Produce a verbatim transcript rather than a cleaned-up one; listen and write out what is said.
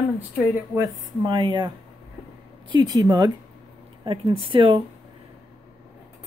Demonstrate it with my uh, Q T mug. I can still